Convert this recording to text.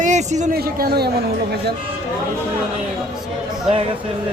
এই সিজনে এসে কেন এমন হলো ভাইজান? দেখা গেছে।